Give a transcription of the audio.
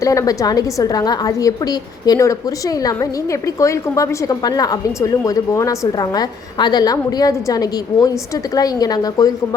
நம்ம ஜானகி சொல்கிறாங்க, அது எப்படி என்னோட புருஷன் இல்லாமல் நீங்கள் எப்படி கோயில் கும்பாபிஷேகம் பண்ணலாம் அப்படின்னு சொல்லும்போது புவனா சொல்கிறாங்க, அதெல்லாம் முடியாது ஜானகி, உன் இஷ்டத்துக்குலாம் இங்கே நாங்கள் கோயில்.